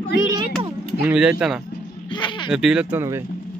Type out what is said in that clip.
Video అవుతానా? రేపు టీవీలో వస్తావు నువ్వే.